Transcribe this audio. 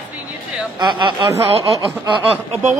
You too. But.